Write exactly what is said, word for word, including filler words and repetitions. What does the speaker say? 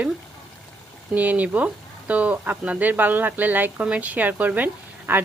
নিয়ে নিব। তো আপনাদের ভালো লাগলে like, comment, share করবেন। আর।